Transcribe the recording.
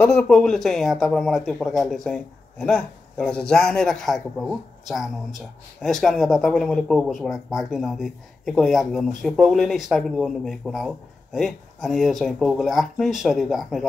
तर चाहिँ प्रभुले चाहिँ यहाँ तपाईँ मलाई त्यो प्रकारले चाहिँ हैन एउटा चाहिँ जानेर खाएको प्रभु चाहनुहुन्छ। यस कारणले गर्दा तपाईँले मैले प्रभु भोजबाट भाग लिँदा हुँदै यो कुरा याद गर्नुहोस्, यो प्रभुले नै स्थापित गर्नुभएको कुरा हो है। अनि यो चाहिँ प्रभुको आफ्नै शरीर र आफ्नै।